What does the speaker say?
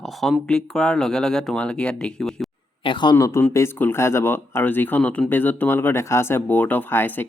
Assam click কৰাৰ লগে লগে তোমালোকে ইয়াত দেখিব এখন নতুন পেজ খোল খাই যাব আৰু যিখন নতুন পেজত তোমালোকৰ দেখা আছে board of high.